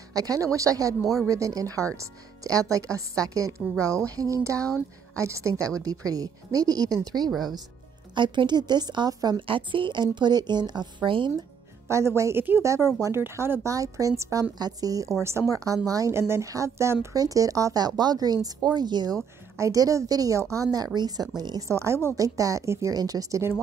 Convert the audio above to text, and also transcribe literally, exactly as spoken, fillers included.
I kinda wish I had more ribbon and hearts to add like a second row hanging down. I just think that would be pretty. Maybe even three rows. I printed this off from Etsy and put it in a frame. By the way, if you've ever wondered how to buy prints from Etsy or somewhere online and then have them printed off at Walgreens for you, I did a video on that recently, so I will link that if you're interested in watching.